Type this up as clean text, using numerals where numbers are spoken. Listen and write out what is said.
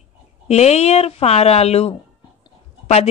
Layer ఫారాలు 10.